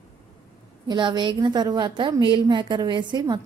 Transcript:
ఇలా వేగిన తరువాత మీల్ మేకర్ వేసి మొత్తం.